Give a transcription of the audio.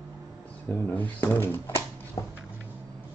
707.